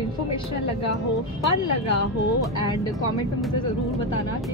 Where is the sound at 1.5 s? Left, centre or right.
Left.